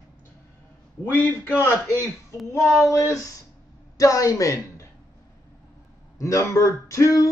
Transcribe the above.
We've got a flawless diamond, number 2.